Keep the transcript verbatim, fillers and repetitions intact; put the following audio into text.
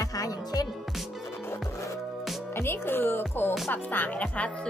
นะคะ อย่างเช่น อันนี้คือโขปรับสายนะคะ